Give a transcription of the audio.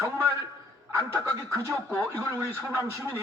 정말 안타깝게 그지없고 이걸 우리 성남 시민이.